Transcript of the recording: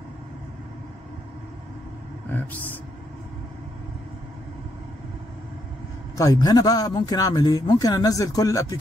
Apps. طيب هنا بقى ممكن اعمل إيه؟ ممكن انزل كل ال.